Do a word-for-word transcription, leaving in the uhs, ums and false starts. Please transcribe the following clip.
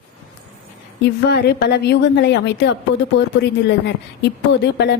இவ்வாறு பல வியூகங்களை அமைத்து அப்போது போர் புரிந்துள்ளனர். இப்போது பல.